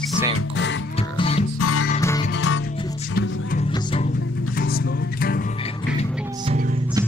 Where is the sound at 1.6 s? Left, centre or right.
Left.